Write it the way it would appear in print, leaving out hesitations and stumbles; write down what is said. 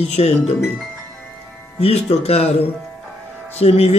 Dicendomi: visto caro, se mi